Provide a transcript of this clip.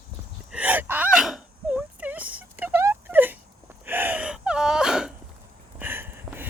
Ah,